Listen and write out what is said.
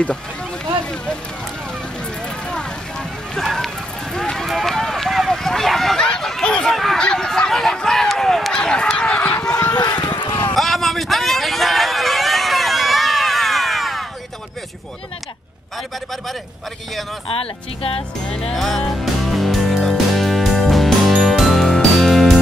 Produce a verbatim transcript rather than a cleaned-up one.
¡Ah, mamita vieja! Aquí estamos al pecho y foto. Pare, pare, pare, pare, pare que llega nomás. Ah, las chicas, bueno. Ah.